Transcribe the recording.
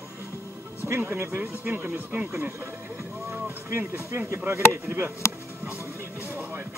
Спинками, спинками, спинками. Спинки, спинки прогреть, ребят.